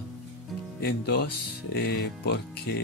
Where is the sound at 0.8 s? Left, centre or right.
Left.